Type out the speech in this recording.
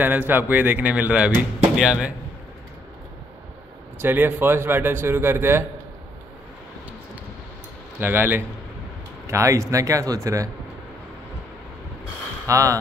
Channels पे आपको ये देखने मिल रहा है अभी इंडिया में। चलिए फर्स्ट बैटल शुरू करते हैं। लगा ले, क्या इतना क्या सोच रहा है? हाँ।